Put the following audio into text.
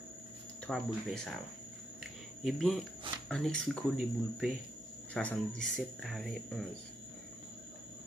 3 boul pè sa yo. Ebyen, ann eksplike w de boul pè 77 avè 11.